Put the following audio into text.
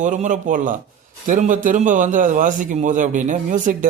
ஒரு முறை போடலாம், திரும்ப திரும்ப வந்து அது வாசிக்கும் போது அப்படின்னு மியூசிக்.